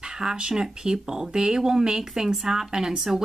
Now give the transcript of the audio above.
Passionate people. They will make things happen. And so